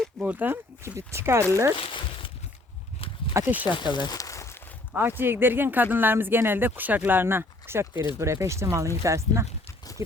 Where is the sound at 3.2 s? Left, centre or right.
Left.